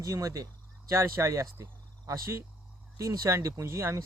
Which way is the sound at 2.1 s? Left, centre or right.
Right.